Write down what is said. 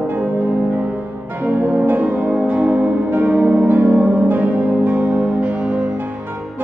(no speech)